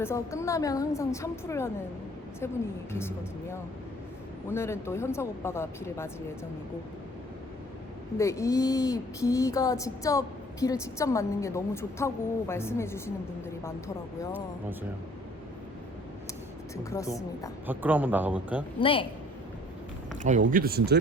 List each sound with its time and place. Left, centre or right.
0.0 s speech: centre
2.9 s speech: centre
8.2 s speech: centre
16.9 s speech: centre
17.7 s a man's voice: centre
18.8 s speech: centre
20.4 s speech: right